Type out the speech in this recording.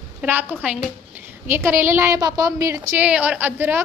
रात को खाएंगे। ये करेले लाए पापा, मिर्चे और अदरक।